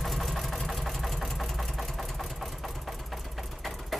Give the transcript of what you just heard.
(no speech)